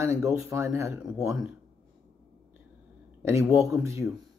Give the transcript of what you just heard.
And goes find that one. And he welcomes you.